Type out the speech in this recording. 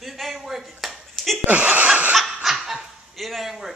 It ain't working. It ain't working.